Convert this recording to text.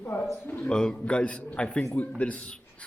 Guys, I think there's